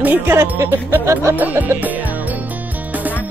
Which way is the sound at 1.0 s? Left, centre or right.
Right.